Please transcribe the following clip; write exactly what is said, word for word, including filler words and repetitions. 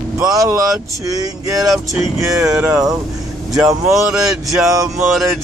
Bala čingerav, čingerav, džamore, džamore.